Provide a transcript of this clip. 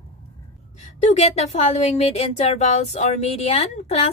To get the following mid-intervals or median, class